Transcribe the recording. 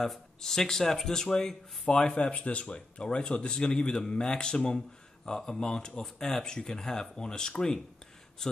Have 6 apps this way, 5 apps this way. All right, so this is going to give you the maximum amount of apps you can have on a screen. So